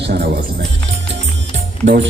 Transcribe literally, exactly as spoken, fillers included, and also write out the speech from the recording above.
ഷാനവാസിനെ.